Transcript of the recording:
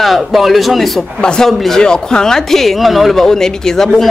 Bon, les gens ne sont pas obligés okwanga te. Nga na oloba oyo nayebi ke eza bongo.